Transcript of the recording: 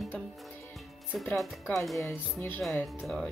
Цитрат калия снижает